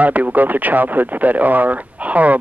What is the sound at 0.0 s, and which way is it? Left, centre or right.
Speech, right.